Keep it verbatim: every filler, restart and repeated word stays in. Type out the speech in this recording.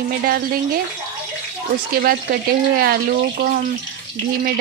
में डाल देंगे। उसके बाद कटे हुए आलूओं को हम घी में।